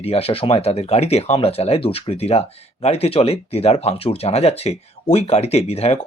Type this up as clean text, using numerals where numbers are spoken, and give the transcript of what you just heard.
বেরিয়ে আসার সময় তাদের গাড়িতে হামলা চালায় দুষ্কৃতীরা। গাড়িতে চলে দেদার ভাঙচুর। জানা যাচ্ছে, ওই গাড়িতে বিধায়ক